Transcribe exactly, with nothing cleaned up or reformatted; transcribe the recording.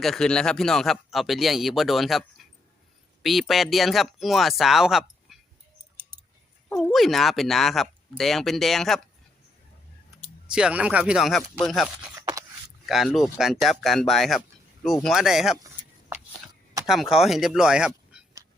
ก็ขึ้นแล้วครับพี่น้องครับเอาไปเลี้ยงอีกบ่โดนครับ ปีแปดเดือนครับงัวสาวครับ โอ้ยหนาเป็นหนาครับ แดงเป็นแดงครับ เชื่องน้ำครับพี่น้องครับเบิ้งครับ การลูบการจับการบายครับลูบหัวได้ครับ ทำเขาเห็นเรียบร้อยครับ